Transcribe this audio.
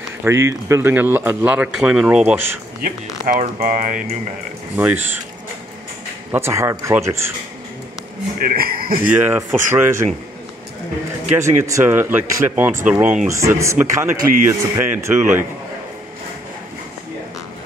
Are you building a ladder climbing robot? Yep, powered by pneumatics. Nice. That's a hard project. It is. Yeah, frustrating. Getting it to like clip onto the rungs, it's mechanically it's a pain too, like.